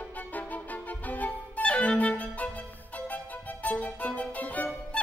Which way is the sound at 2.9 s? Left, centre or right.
Left.